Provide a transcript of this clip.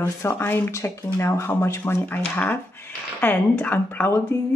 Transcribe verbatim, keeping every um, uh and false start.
So I am checking now how much money I have, and I'm proudly